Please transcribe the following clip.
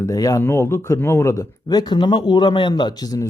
Yani ne oldu? Kırınıma uğradı. Ve kırınıma uğramayan da çiziniz.